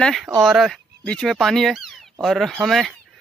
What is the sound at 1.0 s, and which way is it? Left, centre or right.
Speech, centre.